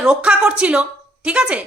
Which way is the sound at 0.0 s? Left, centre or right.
Centre.